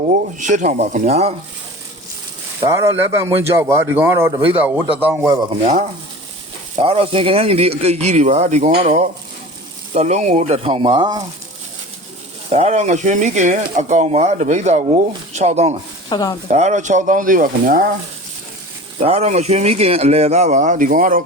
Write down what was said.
ကို8000ပါခင်ဗျာ။ဒါကတော့လက်ပံပွင့်ကြောက်ပါ။ဒီကောင်ကတော့တပိဿာကို1000ခွဲပါခင်ဗျာ။ဒါကတော့စင်ကရန်ကြီးဒီအကိတ်ကြီးတွေပါ။ဒီကောင်ကတော့တစ်လုံးကို1000ပါ။ဒါကတော့ငရွှေမိခင်အကောင်ပါ။တပိဿာကို6000လား။ 6000။ ဒါကတော့6000သေးပါခင်ဗျာ။ဒါကတော့ငရွှေမိခင်အလယ်သားပါ။ဒီကောင်ကတော့